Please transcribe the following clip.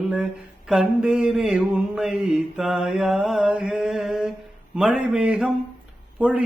கண்டேனே உன்னை தாயாக. மழை மேகம் பொழி.